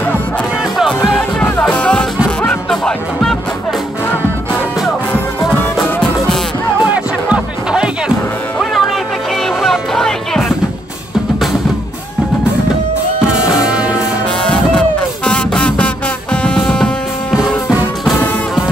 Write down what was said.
The badger, the gun, rip the mic, rip the thing, rip the system. No action must be taken. We don't need the key, we'll break it.